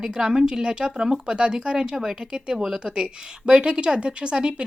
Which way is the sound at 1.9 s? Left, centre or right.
Centre.